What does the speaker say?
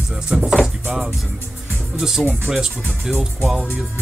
765s, and I was just so impressed with the build quality of